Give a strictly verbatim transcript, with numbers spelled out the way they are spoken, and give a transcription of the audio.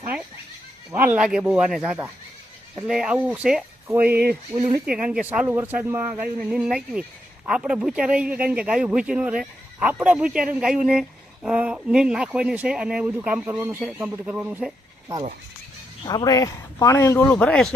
થાય, વાર લાગે બહુ આને જાતા. એટલે આવું છે, કોઈ ઓલું નથી, કારણ કે ચાલુ વરસાદમાં ગાયોને નીંદ નાખવી, આપણે ભૂખ્યા રહી ગઈએ, કારણ કે ગાયું ભૂખી ન રહે. આપણે ભૂખ્યા રહીને ગાયોને નીંદ નાખવાની છે અને બધું કામ કરવાનું છે, કમ્પ્લીટ કરવાનું છે. ચાલો, આપણે પાણીનું ડોલું ભરાય છે.